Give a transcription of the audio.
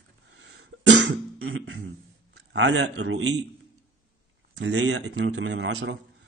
على ال rho e اللي هي 2.8.